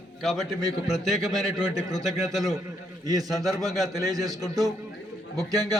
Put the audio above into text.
కాబట్టి మీకు ప్రత్యేకమైనటువంటి కృతజ్ఞతలు ఈ సందర్భంగా తెలియజేసుకుంటూ, ముఖ్యంగా.